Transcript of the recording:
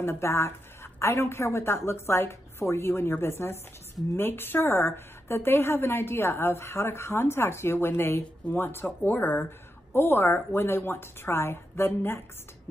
In the back. I don't care what that looks like for you and your business. Just make sure that they have an idea of how to contact you when they want to order or when they want to try the next